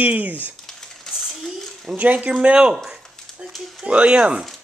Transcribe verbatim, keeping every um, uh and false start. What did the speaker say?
See? And drank your milk. Look at this. William.